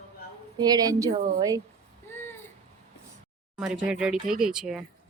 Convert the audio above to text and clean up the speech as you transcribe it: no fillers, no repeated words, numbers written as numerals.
ભેળ enjoy. અમારી ભેળ ready થઈ ગઈ છે.